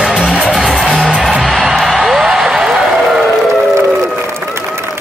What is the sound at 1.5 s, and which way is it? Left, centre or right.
Music, centre.